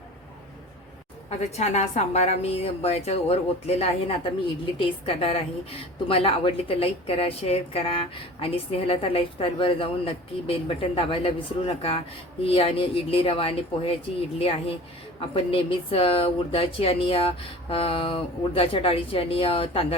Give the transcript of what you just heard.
आता छान हा सांबार आम्ही याच्यावर ओतलेला आहे ना. आता मी इडली टेस्ट करणार आहे. तुम्हाला आवडली तर लाईक करा, शेअर करा आणि स्नेहलता लाईफस्टाईलवर जाऊन नक्की बेल बटन दाबायला विसरू नका. ही आणि इडली रवा आणि पोह्याची इडली आहे. आपण नेहमीच उडदाची आणि उडदाच्या डाळीची आणि तांदळाची.